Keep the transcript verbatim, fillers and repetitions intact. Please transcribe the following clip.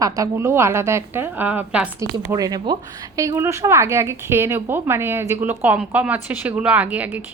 পাতাগুলোও আলাদা একটা প্লাস্টিকে ভরে নেব। এইগুলো সব আগে আগে খেয়ে নেব, মানে যেগুলো কম কম আছে সেগুলো আগে আগে।